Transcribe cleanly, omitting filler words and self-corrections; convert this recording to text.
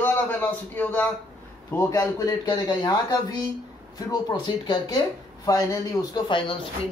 वाला वेलोसिटी होगा, तो वो कैलकुलेट करेगा यहाँ का v, फिर वो प्रोसीड करके फाइनली उसको फाइनल स्पीड।